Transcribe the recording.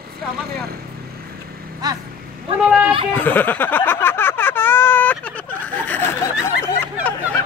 Aman ya? Mas, ngono lagi.